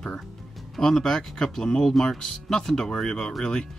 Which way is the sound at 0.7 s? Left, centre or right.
Centre.